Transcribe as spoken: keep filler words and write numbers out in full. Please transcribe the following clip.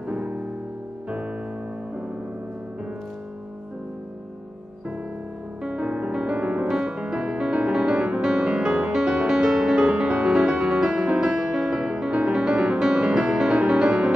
(no speech)